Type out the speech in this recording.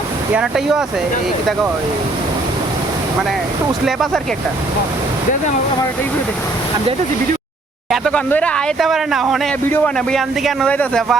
ইয়ার একটা ইয়ে আছে, এই কি দেখো, মানে একটু স্ল্যাব আছে আর কি একটা। দে দে, আমার একটা ই করে দে, আমি যাইতেছি ভিডিও। এতক্ষণ ধরে আইতে পারে না, হনে ভিডিও বানাবে, ইয়ান থেকে কেন যাইতেছে।